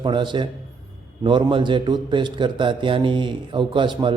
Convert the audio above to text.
પણ હશે. નોર્મલ જે ટૂથપેસ્ટ કરતાં ત્યાંની અવકાશમાં.